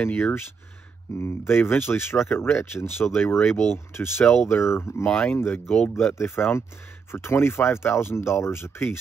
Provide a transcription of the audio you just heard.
Years. They eventually struck it rich, and so they were able to sell their mine, the gold that they found, for $25,000 a piece.